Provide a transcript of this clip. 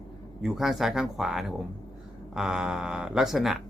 อยู่ข้างซ้ายข้างขวานะผม ลักษณะ